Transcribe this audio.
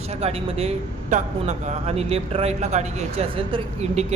गाडीमध्ये टाकू नका आणि लेफ्ट राईटला गाडी घ्यायची असेल तर इंडिकेटर.